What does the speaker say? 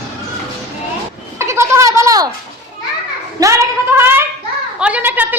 একে কত হয় বলো? 9 একে কত হয়? ওর জন্য একটা।